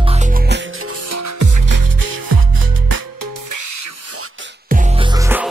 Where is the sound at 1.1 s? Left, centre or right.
Right.